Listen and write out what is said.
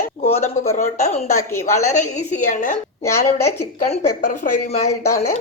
ഗോതമ്പ് പൊറോട്ട ഉണ്ടാക്കി. വളരെ ഈസിയാണ്. ഞാനിവിടെ ചിക്കൻ പെപ്പർ ഫ്രൈയുമായിട്ടാണ്.